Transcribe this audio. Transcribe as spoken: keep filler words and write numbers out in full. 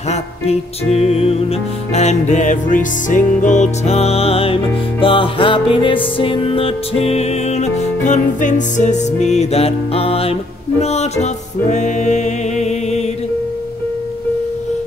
Happy tune, and every single time the happiness in the tune convinces me that I'm not afraid.